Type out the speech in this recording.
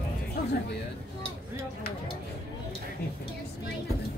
The edge.